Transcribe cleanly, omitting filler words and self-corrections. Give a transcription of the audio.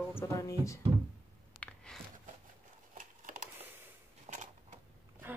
That I need.